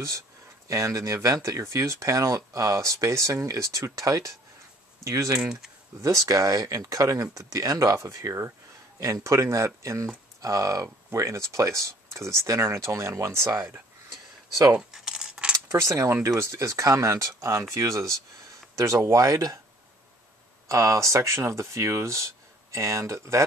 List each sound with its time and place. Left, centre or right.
0.7 s speech: right
14.9 s coin: centre
15.7 s speech: right
20.6 s speech: right